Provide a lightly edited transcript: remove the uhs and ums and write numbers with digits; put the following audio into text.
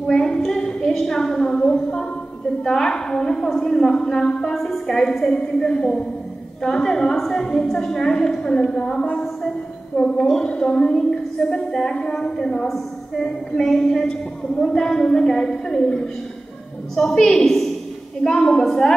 Und endlich ist nach einer Woche der Tag, wo er von seinem Nachbar sein Geld sollte bekommen. Da der Rasen nicht so schnell hat können nachwachsen und obwohl der Dominik 7 Tage lang den Rasen gemäht hat, bekommt er nur Geld für einmal. So fies! Ich geh mal.